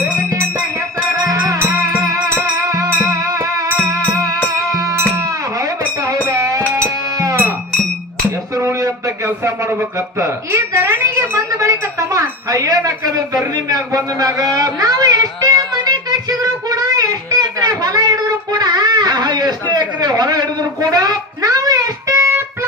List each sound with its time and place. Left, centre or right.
1.2 s music: right
2.6 s music: right
8.5 s a sound: right
22.1 s music: right